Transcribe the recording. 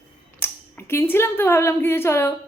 কিনছিলাম তো ভাবলাম কি যে চলো।